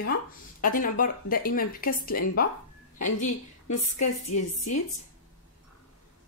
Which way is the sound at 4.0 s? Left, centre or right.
Left.